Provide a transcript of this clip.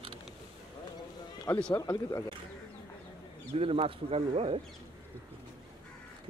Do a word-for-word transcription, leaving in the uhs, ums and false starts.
अलि सर अलिकति अगाडि। दिदीले मास्क फुकाल्नु भयो है।